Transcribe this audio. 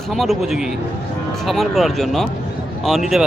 খামার উপযোগী, খামার করার জন্য নিতে পারবেন।